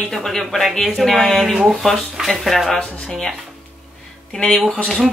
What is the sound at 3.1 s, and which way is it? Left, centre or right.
Speech, centre.